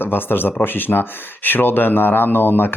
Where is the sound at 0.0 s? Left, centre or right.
Left.